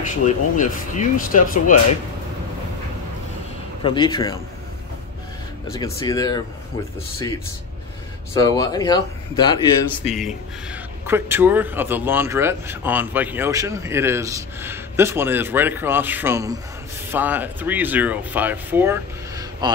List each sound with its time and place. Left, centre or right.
0.6 s speech: left
3.8 s speech: centre
5.9 s speech: centre
8.4 s speech: centre
10.0 s speech: centre